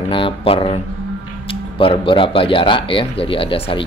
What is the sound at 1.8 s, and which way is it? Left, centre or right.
Speech, left.